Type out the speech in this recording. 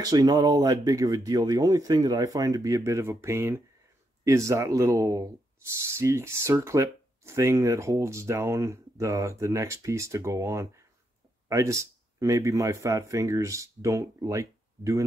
Actually, not all that big of a deal. The only thing that I find to be a bit of a pain is that little circlip thing that holds down the next piece to go on. I just, maybe my fat fingers don't like doing